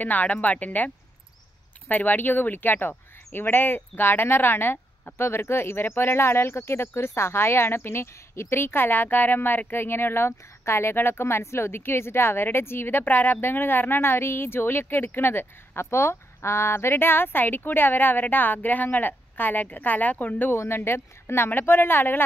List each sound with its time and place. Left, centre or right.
0.0 s a woman's voice: left